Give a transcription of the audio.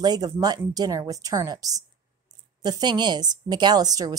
Leg of mutton dinner with turnips. The thing is, McAllister was.